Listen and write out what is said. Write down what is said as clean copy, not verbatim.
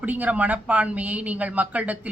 அப்படிங்கிற மனப்பான்மையை நீங்கள் மக்களிடத்தில்.